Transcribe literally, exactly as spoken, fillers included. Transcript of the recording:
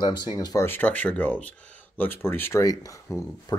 I'm seeing as far as structure goes. Looks pretty straight, pretty.